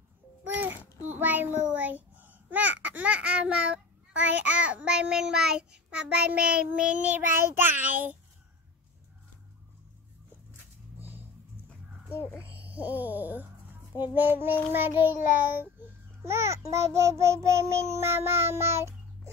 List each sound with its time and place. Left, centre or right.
0.6 s a child's voice: right
7.5 s child singing: right
11.0 s vehicle: right
12.5 s speech: centre
14.1 s child singing: right
16.3 s child singing: right